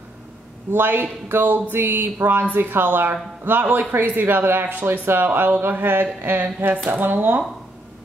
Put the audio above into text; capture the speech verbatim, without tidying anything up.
Light goldy bronzy color. I'm not really crazy about it actually, so I will go ahead and pass that one along.